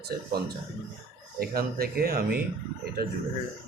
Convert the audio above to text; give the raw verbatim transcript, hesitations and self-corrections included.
পঞ্চান্ন। এখান থেকে আমি এটা জুড়ে দিলাম।